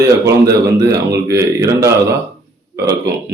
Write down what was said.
குழந்தை வந்து அவங்களுக்கு இரண்டாவதா பிறக்கும்.